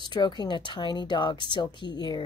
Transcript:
Stroking a tiny dog's silky ear.